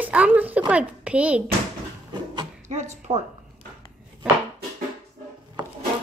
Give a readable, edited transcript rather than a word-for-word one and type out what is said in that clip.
It almost look like pig. Yeah, it's pork.